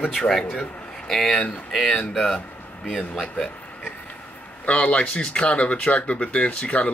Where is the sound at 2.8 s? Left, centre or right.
Centre.